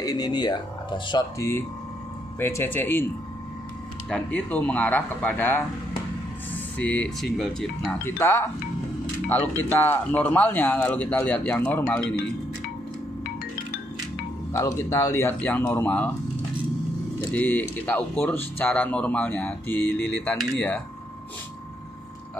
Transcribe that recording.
In ini ya, ada short di VCC in, dan itu mengarah kepada si single chip. Nah, kita kalau kita normalnya, kalau kita lihat yang normal ini, kalau kita lihat yang normal, jadi kita ukur secara normalnya di lilitan ini ya.